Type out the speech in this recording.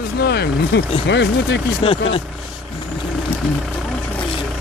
Знаємо, ну, має ж бути якийсь наказ.